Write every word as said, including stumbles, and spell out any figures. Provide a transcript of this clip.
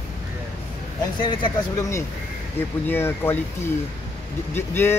And saya dah cakap sebelum ni, dia punya quality dia, dia, dia.